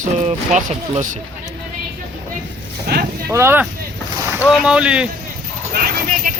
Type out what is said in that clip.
65 plus आहे. ओ दादा, ओ माऊली.